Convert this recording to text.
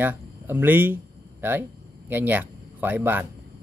Âm ly đấy, nghe nhạc khỏi bàn.